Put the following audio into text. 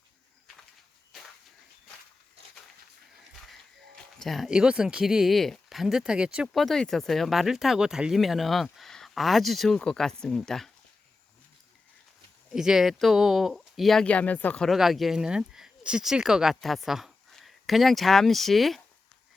자, 이곳은 길이 반듯하게 쭉 뻗어 있어서요. 말을 타고 달리면은 아주 좋을 것 같습니다. 이제 또 이야기하면서 걸어가기에는 지칠 것 같아서 그냥 잠시.